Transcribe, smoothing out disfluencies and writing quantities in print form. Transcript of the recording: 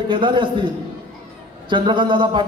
केदारे असतील, चंद्रकांतदादा पाटील.